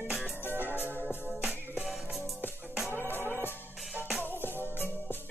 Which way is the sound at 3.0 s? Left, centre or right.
Left.